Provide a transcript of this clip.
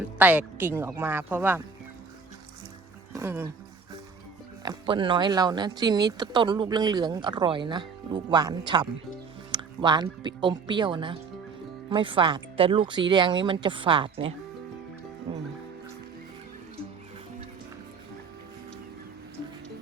แตกกิ่งออกมา เพราะว่า แอปเปิลน้อยเรานะที่นี้ต้นลูกเหลืองๆอร่อยนะ ลูกหวานฉ่ำ หวานอมเปรี้ยวนะ ไม่ฝาด แต่ลูกสีแดงนี้มันจะฝาดเนี่ย